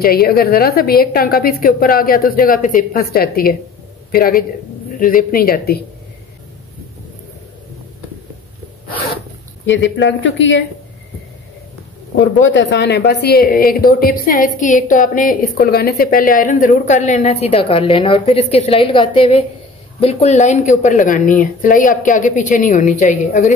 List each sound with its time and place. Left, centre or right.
0.0 s speech: left
9.7 s speech: left
12.4 s speech: left